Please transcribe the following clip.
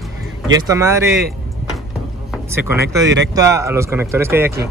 Y esta madre se conecta directo a los conectores que hay aquí.